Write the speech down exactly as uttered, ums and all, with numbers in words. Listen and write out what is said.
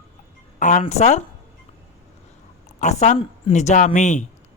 Answer Hasan Nizami.